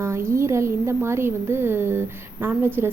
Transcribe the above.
ஈரல் இந்த மாதிரி வந்து நான்வெஜ்.